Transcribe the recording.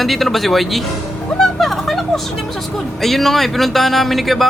Nandito na ba si YG? Wala pa. Akala ko susundin mo sa school. Ayun na nga eh, pinuntahan namin ni Kuya.